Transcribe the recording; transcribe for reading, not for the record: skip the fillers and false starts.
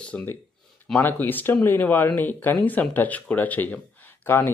మనకు ఇష్టం లేని వారిని కనీసం టచ్ కూడా చెయ్యం. కానీ.